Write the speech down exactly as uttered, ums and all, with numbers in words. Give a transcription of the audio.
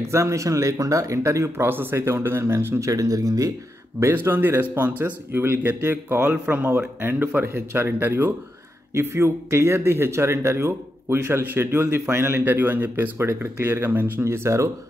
Examination లేకుండా interview process అయితే ఉంటుందని మెన్షన్ చేయడం జరిగింది. Based on the responses, you will get a call from our end for H R interview. If you clear the H R interview, we shall schedule the final interview అని చెప్పేసి కూడా ఇక్కడ క్లియర్గా mention చేశారు.